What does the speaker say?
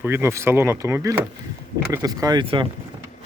Відповідно, в салон автомобіля і притискається.